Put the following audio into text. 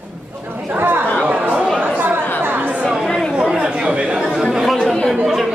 Faltan.